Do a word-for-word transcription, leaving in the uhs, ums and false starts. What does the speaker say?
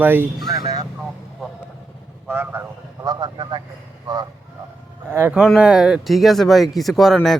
ভাই। এখন ঠিক আছে ভাই, কিছু করার নেই।